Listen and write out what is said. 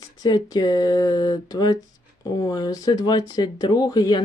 20, ой, це 22, я.